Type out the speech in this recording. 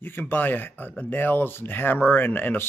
You can buy a nails and hammer and a